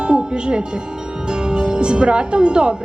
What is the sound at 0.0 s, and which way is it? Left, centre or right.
Music, right.